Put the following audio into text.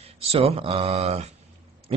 So,